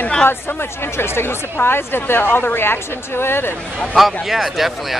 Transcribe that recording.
And caused so much interest. Are you surprised at all the reaction to it? Yeah, definitely.